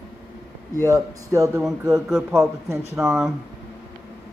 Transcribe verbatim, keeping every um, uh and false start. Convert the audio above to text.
Yep, still doing good. Good pulp retention on him.